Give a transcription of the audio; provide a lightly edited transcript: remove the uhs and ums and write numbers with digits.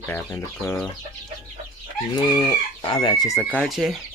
Pe aia, pentru că nu avea ce să calce.